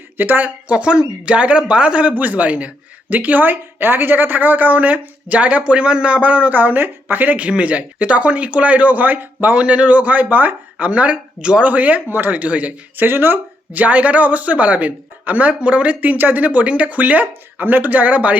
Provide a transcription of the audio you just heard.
যেটা কখন জায়গাটা বাড়াতে হবে বুঝতে পারি না। যে কী হয়, একই জায়গায় থাকার কারণে, জায়গার পরিমাণ না বাড়ানোর কারণে পাখিটা ঘেমে যায়, যে তখন ইকোলাই রোগ হয় বা অন্যান্য রোগ হয় বা আপনার জ্বর হয়ে মর্টালিটি হয়ে যায়। সেই জন্য জায়গাটা অবশ্যই বাড়াবেন। আপনার মোটামুটি 3-4 দিনে বোর্ডিংটা খুলে আপনার একটু জায়গাটা বাড়িয়ে।